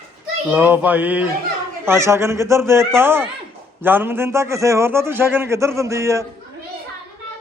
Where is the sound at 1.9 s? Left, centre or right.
Centre.